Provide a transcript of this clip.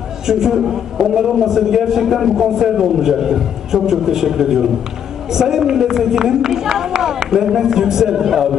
Çünkü onlar olmasaydı gerçekten bu konser de olmayacaktı. Çok çok teşekkür ediyorum. Sayın Milletvekilim Mehmet Yüksel abi.